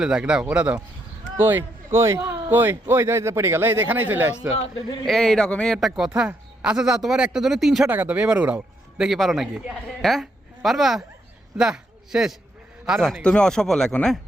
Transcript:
যাক, দাও, ওরা দাও। কই কই কই, ওই যে, ওই যে পড়ে গেল, এই যেখানেই চলে আসছো। এইরকম এই একটা কথা। আচ্ছা যা, তোমার একটা জন্য 300 টাকা দেবে, এবার ওরাও দেখি পারো নাকি। হ্যাঁ পারবা? যা শেষ। আর তুমি অসফল এখন। হ্যাঁ।